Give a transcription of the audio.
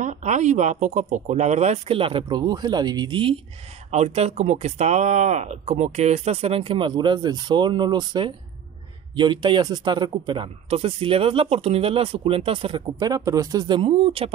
Ahí va poco a poco. La verdad es que la reproduje, la dividí. Ahorita como que estaba, como que estas eran quemaduras del sol, no lo sé. Y ahorita ya se está recuperando. Entonces, si le das la oportunidad, la suculenta se recupera, pero esto es de mucha